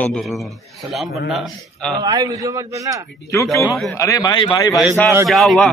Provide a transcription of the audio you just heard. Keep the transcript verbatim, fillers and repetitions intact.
सलाम बनना। भाई वीडियो मत बना। क्यों क्यों? अरे भाई भाई भाई साहब क्या हुआ?